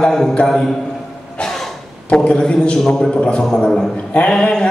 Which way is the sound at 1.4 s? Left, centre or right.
Centre.